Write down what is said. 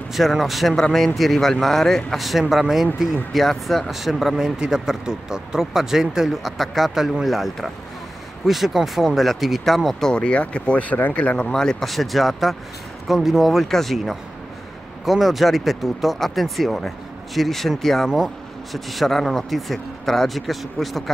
C'erano assembramenti in riva al mare, assembramenti in piazza, assembramenti dappertutto, troppa gente attaccata l'un l'altra. Qui si confonde l'attività motoria, che può essere anche la normale passeggiata, con di nuovo il casino. Come ho già ripetuto, attenzione, ci risentiamo se ci saranno notizie tragiche su questo.